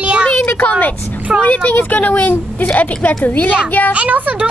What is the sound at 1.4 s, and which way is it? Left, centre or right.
Speech, left.